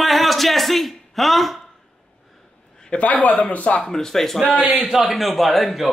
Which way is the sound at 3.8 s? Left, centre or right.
Centre.